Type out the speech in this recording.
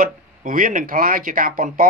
វានឹងក្លាយជាការប៉ុនប៉